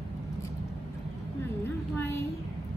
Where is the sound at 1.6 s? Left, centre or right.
Centre.